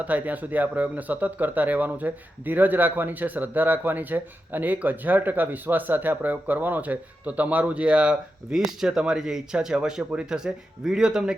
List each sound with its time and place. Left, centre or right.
0.0 s speech: right